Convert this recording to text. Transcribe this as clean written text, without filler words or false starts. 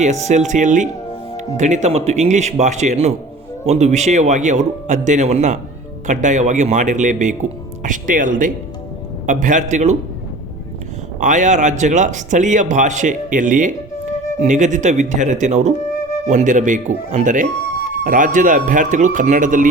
SSLCಯಲ್ಲಿ ಗಣಿತ ಮತ್ತು ಇಂಗ್ಲೀಷ್ ಭಾಷೆಯನ್ನು ಒಂದು ವಿಷಯವಾಗಿ ಅವರು ಅಧ್ಯಯನವನ್ನು ಕಡ್ಡಾಯವಾಗಿ ಮಾಡಿರಲೇಬೇಕು. ಅಷ್ಟೇ ಅಲ್ಲದೆ ಅಭ್ಯರ್ಥಿಗಳು ಆಯಾ ರಾಜ್ಯಗಳ ಸ್ಥಳೀಯ ಭಾಷೆಯಲ್ಲಿಯೇ ನಿಗದಿತ ವಿದ್ಯಾರ್ಹತೆಯನ್ನು ಅವರು ಹೊಂದಿರಬೇಕು. ಅಂದರೆ ರಾಜ್ಯದ ಅಭ್ಯರ್ಥಿಗಳು ಕನ್ನಡದಲ್ಲಿ.